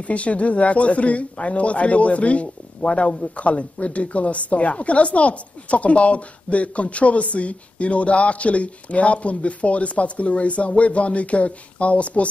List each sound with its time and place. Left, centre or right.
0.0 s speech: left